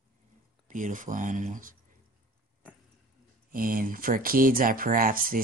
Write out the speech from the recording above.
Beautiful animals. And for kids, I perhaps